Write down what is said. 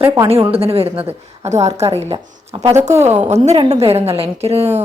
പണിയുള്ളൂ ഇതിന് വരുന്നത്, അതും ആർക്കറിയില്ല. അപ്പോൾ അതൊക്കെ ഒന്ന് രണ്ടും പേരൊന്നല്ല, എനിക്കൊരു